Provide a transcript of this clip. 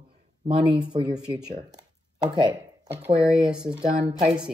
Money for your future. Okay, Aquarius is done.